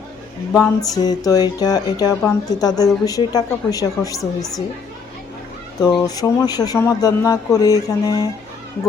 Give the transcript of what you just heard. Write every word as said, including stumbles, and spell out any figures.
বানছে, তো এটা এটা বানতে তাদের অবশ্যই টাকা পয়সা খরচ হয়েছে। তো সমস্যা সমাধান না করে এখানে।